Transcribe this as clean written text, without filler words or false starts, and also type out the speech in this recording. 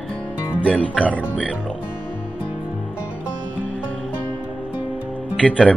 del Carmelo. Qué tremendo.